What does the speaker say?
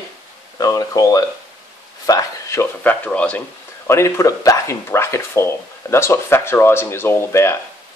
I'm going to call it fac, short for factorising. I need to put it back in bracket form, and that's what factorising is all about.